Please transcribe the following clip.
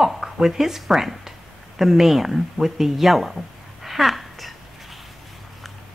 With his friend, the man with the yellow hat.